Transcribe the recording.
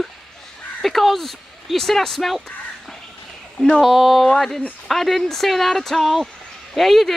Because you said I smelt. No, I didn't. I didn't say that at all. Yeah, you did.